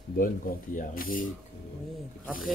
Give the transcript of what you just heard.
Bonne quand tu y es arrivé. Oui. Après,